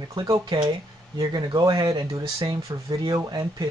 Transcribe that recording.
Click OK. You're going to go ahead and do the same for video and picture.